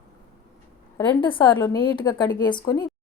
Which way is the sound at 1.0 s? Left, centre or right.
Centre.